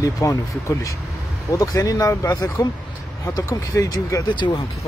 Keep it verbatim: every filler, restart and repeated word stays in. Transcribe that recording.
Les panneaux، في كلش. ودوك ثاني نبعث لكم، نحط لكم كيف يجيو القعدة تاعهم كيف.